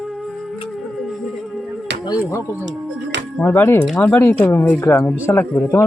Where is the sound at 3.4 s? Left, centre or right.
Left.